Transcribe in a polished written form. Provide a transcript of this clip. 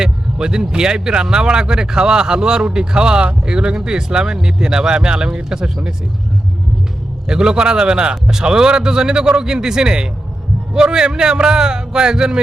ওই দিন ভিআইপি রান্না বাড়া করে খাওয়া, হালুয়া রুটি খাওয়া, এগুলো কিন্তু ইসলামের নীতি না ভাই। আমি আলমগীর কাছে শুনেছি, এগুলো করা যাবে না। শবে বরাতের জন্য তো গরু কিনতেছি নে, গরু এমনি আমরা কয়েকজন।